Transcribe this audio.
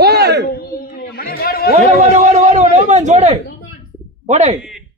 ஓடு ஓடு ஓடு ஓடு ஓடு ஓடு ஓடு.